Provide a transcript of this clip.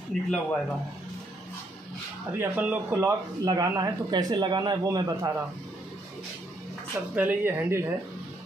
निकला हुआ है बाहर। अभी अपन लोग को लॉक लगाना है तो कैसे लगाना है वो मैं बता रहा हूँ। सबसे पहले ये हैंडल है।